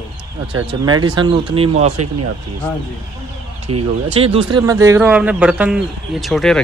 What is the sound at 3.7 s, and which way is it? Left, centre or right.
Speech, right.